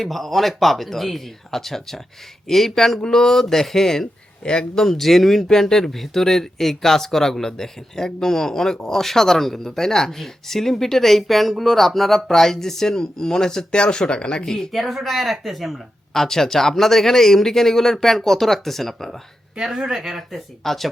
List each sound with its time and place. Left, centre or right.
0.0 s speech: centre
4.8 s speech: centre
14.7 s speech: centre
16.1 s speech: centre
19.5 s speech: centre
20.7 s speech: centre